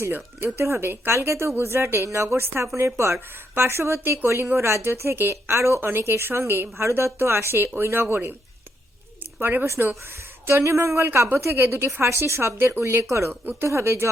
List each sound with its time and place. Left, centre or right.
0.1 s speech: right
0.5 s a woman's voice: right
9.4 s speech: right
9.6 s a woman's voice: right